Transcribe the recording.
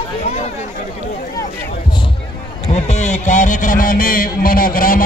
ఈ కార్యక్రమాన్ని మన గ్రామ.